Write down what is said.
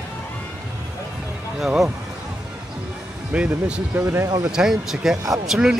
Yeah, well, me and the missus going out on the town to get absolutely